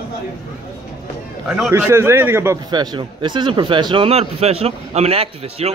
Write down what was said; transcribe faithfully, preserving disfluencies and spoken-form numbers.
I know. Who like, says anything about professional? This isn't professional. I'm not a professional. I'm an activist. You don't.